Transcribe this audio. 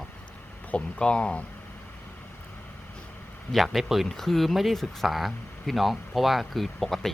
ผมก็ อยากได้ปืนคือไม่ได้ศึกษาพี่น้อง เพราะว่าคือปกติ